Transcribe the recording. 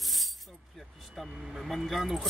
Stop jakiś tam manganu.